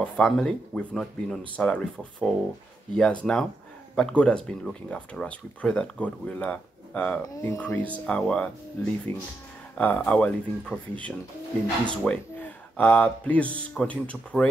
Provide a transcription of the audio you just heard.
Family. We've not been on salary for 4 years now, but God has been looking after us. We pray that God will increase our living provision in His way. Please continue to pray.